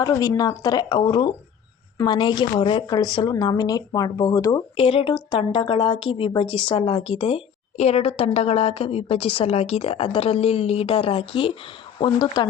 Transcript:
ಯಾರು ವಿನ್ ಆಗ್ತಾರೆ ಅವರು ಮನೆಗೆ ಹೊರ ಕಳಿಸಲು ನಾಮಿನೇಟ್ ಮಾಡಬಹುದು. ಎರಡು ತಂಡಗಳಾಗಿ ವಿಭಜಿಸಲಾಗಿದೆ. ಅದರಲ್ಲಿ ಲೀಡರ್ ಆಗಿ ಒಂದು ತಂಡ.